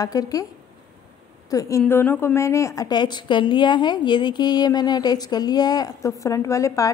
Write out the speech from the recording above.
करके। तो इन दोनों को मैंने अटैच कर लिया है। ये देखिए, ये मैंने अटैच कर लिया है। तो फ्रंट वाले पार्ट।